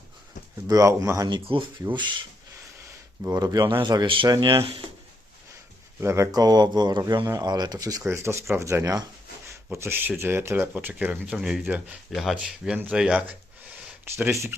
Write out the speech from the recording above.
Była u mechaników już. Było robione zawieszenie. Lewe koło było robione, ale to wszystko jest do sprawdzenia, bo coś się dzieje, tyle po kierownicą nie idzie jechać więcej jak 40.